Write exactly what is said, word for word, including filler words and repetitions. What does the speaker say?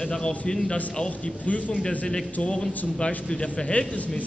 Darauf hin, dass auch die Prüfung der Selektoren, zum Beispiel der Verhältnismäßigkeit.